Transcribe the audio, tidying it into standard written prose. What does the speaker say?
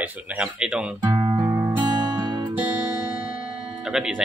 สุดนะครับไอ้ตรง แล้วก็ดีดสาย